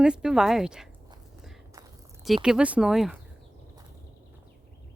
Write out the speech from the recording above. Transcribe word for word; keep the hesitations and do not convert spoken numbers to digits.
Не співають. Тільки весною.